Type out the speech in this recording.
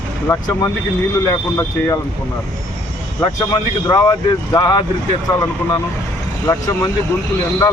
1,00,000 మందికి నీళ్లు లేకుండా చేయాలనుకున్నారు. 1,00,000 మందికి దాహాద్రి తీర్చాలనుకున్నాను. 1,00,000 మంది గొంతులు.